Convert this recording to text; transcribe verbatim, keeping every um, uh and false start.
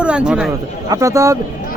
গরু আনছি ভাই। আপনার তো।